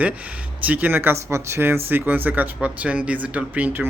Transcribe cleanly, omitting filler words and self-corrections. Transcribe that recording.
চিকেনের কাজ পাচ্ছেন, সিকোয়েন্সের কাজ পাচ্ছেন, ডিজিটাল প্রিন্টের।